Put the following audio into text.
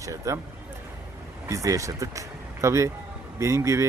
Yaşadım. Biz de yaşadık. Tabii benim gibi.